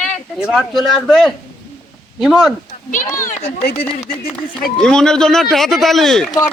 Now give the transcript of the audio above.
এবার চলে আসবে ইমন। ইমনের জন্য একটা হাতে তালি।